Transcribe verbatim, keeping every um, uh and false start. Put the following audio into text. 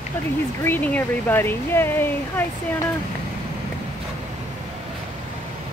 Look, he's greeting everybody. Yay! Hi, Santa.